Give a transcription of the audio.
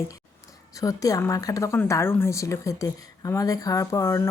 সত্যি আম মাখাটা তখন দারুণ হয়েছিল খেতে। আমাদের খাওয়ার পর।